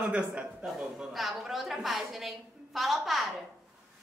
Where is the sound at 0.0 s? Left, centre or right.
Centre.